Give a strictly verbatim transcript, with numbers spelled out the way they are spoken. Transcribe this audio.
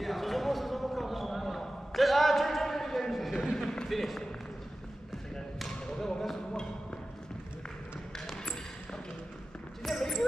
Susumu, Susumu, come, come, come. 这啊，这这这这这，finish。我跟我跟苏苏。今天没。